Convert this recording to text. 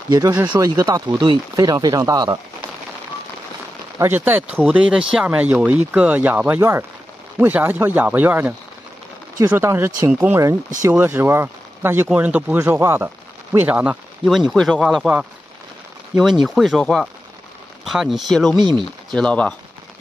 也就是说，一个大土堆，非常非常大的。而且在土堆的下面有一个哑巴院儿，为啥叫哑巴院儿呢？据说当时请工人修的时候，那些工人都不会说话的。为啥呢？因为你会说话的话，怕你泄露秘密，知道吧？